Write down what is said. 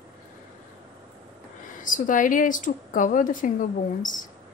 So the idea is to cover the finger bones.